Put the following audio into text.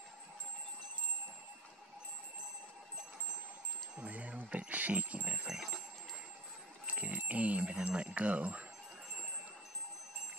A little bit shaky, but if I get it aimed and then let go.